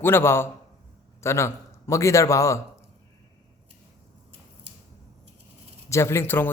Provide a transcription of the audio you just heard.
કોને ભાવ? તને મગની દાળ ભાવ? જેફલિંગ થ્રોમાં.